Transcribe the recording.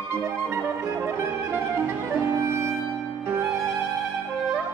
(no speech)